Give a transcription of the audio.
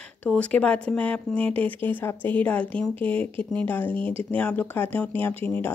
तो उसके बाद से मैं अपने टेस्ट के हिसाब से ही डालती हूँ कि कितनी डालनी है, जितनी आप लोग खाते हैं उतनी आप चीनी डाल।